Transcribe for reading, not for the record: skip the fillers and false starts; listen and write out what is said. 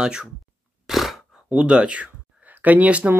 Удачу. Конечно,